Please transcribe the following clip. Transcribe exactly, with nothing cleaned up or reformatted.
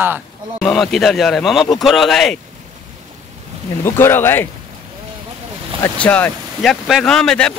मामा किधर जा रहा है? मामा भूखर हो गए, भूखर हो गए। अच्छा, एक पैगाम है।